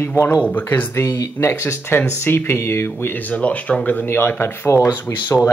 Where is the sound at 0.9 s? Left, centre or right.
Left.